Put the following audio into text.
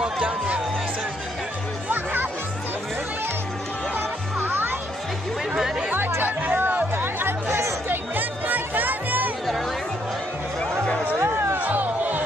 Walked down here and they said it was gonna do it. What happens if you win? You win money. I don't know. That's my cousin. That earlier?